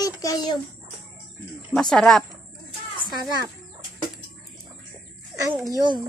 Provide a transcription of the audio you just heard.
Kayo. Masarap. Sarap. Ang iyong.